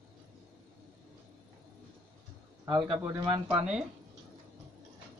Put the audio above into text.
হালকা পরিমাণ পানি।